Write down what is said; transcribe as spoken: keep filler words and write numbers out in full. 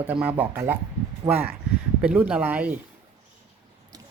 จะมาบอกกันละว่าเป็นรุ่นอะไร